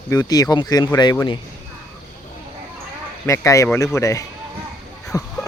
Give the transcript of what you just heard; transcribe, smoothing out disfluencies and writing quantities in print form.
บิวตี้ข่มขืนผู้ใดบุนี่ แม่ไก่บ่หรือผู้ใด